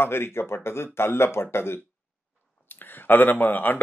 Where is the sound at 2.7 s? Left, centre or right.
Left.